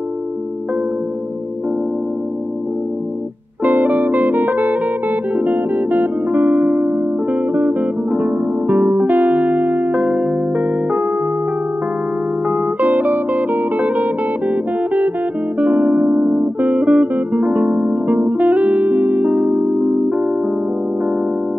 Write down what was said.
(no speech)